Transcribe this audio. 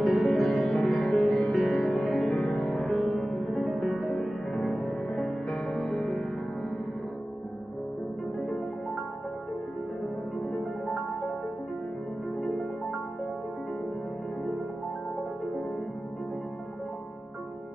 (no speech)